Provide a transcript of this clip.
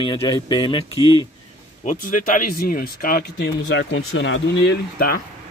De RPM aqui. Outros detalhezinhos, esse carro aqui tem uns ar-condicionado nele, tá?